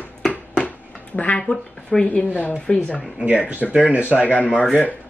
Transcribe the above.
But I put free in the freezer. Yeah, because if they're in the Saigon market,